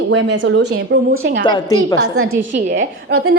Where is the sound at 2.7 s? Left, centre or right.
Right.